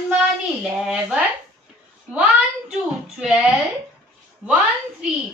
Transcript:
1 11, 1 2 12, 1 3.